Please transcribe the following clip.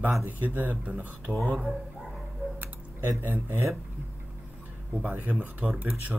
بعد كده بنختار add an app، وبعد كده بنختار picture.